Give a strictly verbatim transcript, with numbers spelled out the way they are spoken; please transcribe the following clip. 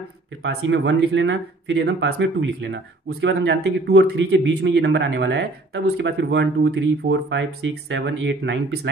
फिर पास ही में वन लिख लेना, फिर एकदम पास में टू लिख लेना। उसके बाद हम जानते हैं कि टू और थ्री के बीच में ये नंबर आने वाला है, तब उसके बाद फिर one two three four five six seven eight nine पे।